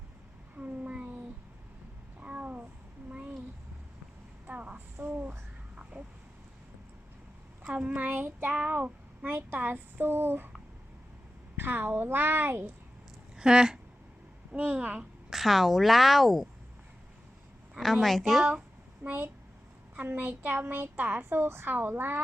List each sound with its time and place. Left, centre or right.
0.5 s a sound: right
2.2 s a sound: right
4.4 s a sound: right
5.0 s a sound: right
5.7 s vehicle: right
7.7 s a child's voice: right
8.5 s a child's voice: right
9.3 s speech: right
11.5 s speech: right
13.3 s speech: centre
15.3 s a woman's voice: centre
18.0 s a woman's voice: centre
19.0 s speech: right